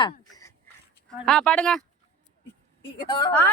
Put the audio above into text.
பாடுங்க.